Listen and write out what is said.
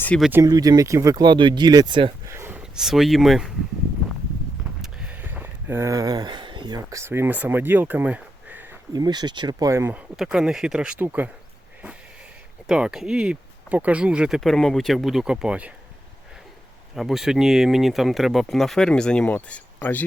Спасибо тим людям, які викладають, діляться своїми самоділками. І ми щось черпаємо. Отака нехитра штука. Так, і покажу вже тепер, мабуть, як буду копати. Або сьогодні мені там треба на фермі займатися. А